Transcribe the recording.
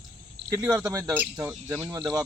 કેટલી વાર તમે જમીનમાં દવા?